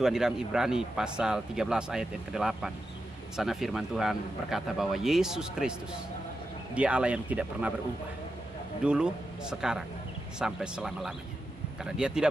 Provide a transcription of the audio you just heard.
Tuhan di dalam Ibrani pasal 13 ayat yang ke-8. Sana firman Tuhan berkata bahwa Yesus Kristus, Dia Allah yang tidak pernah berubah. Dulu, sekarang, sampai selama-lamanya. Karena Dia tidak